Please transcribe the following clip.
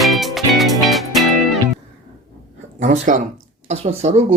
நமஸ்காரம். அஸ்மத் சர்வ.